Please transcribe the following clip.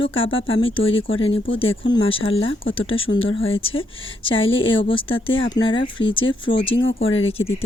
কাবাব আমি তৈরি করে নেব। দেখুন মাশাআল্লাহ কতটা সুন্দর হয়েছে। চাইলে এই অবস্থাতে আপনারা ফ্রিজে ফ্রোজিংও করে রেখে দিতে।